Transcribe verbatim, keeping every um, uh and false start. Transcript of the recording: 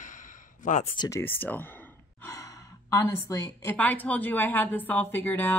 Lots to do still. Honestly, if I told you I had this all figured out,